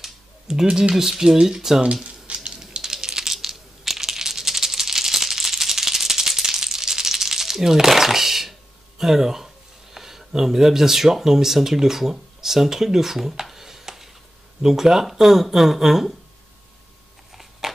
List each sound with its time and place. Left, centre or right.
0.7 s speech: right
0.9 s speech: centre
2.0 s a sound: right
2.6 s typing: centre
3.3 s rattle: centre
9.9 s speech: centre
13.5 s music: centre
14.6 s speech: centre
17.3 s a sound: centre